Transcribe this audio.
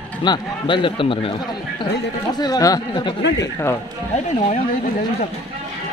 అన్నా బయలుదేరుతాం మరి మేము. అయిపోయింది.